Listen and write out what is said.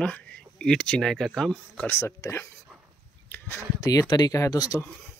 ईंट चिनाई का काम कर सकते हैं। तो ये तरीका है दोस्तों।